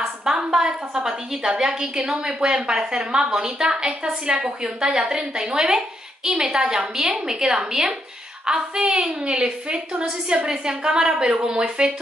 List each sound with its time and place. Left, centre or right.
0.2 s a woman's voice: centre